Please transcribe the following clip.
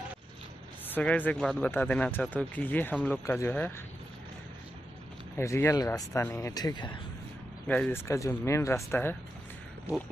So guys एक बात बता देना चाहता हूँ कि ये हम लोग का जो है रियल रास्ता नहीं है, ठीक है गाइस। इसका जो मेन रास्ता है वो।